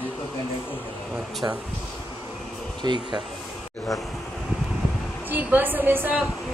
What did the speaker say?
अच्छा, ठीक है। इधर कि बस हमेशा।